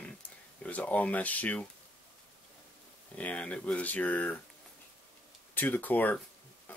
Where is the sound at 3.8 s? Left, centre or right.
Left.